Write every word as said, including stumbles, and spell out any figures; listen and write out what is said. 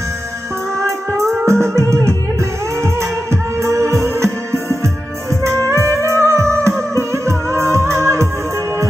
कांटों में मैं खड़ी नैनों के द्वार।